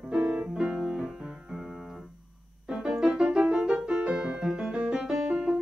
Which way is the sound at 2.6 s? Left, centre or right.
Centre.